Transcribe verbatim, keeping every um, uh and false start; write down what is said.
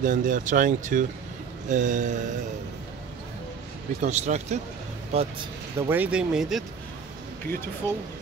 And they are trying to uh, reconstruct it, but the way they made it, beautiful.